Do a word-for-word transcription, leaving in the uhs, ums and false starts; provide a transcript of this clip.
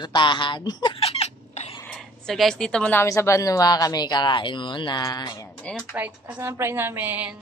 Tahan. So guys, dito muna kami sa Banwa. Kami kakain muna. Ayan. Ayan yung fried. Asan ang fry namin?